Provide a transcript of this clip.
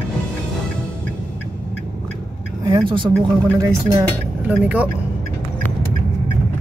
Ayan, susubukan ko na guys na lumiko.